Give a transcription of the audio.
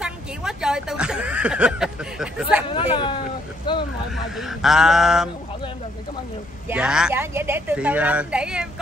Xăng chị quá trời từ xăng chị. Mời chị ủng hộ cho em rồi thì cảm ơn nhiều. Dạ, dạ, để từ từ anh để em.